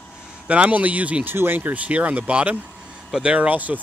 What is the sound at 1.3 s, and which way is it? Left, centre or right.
Speech, right.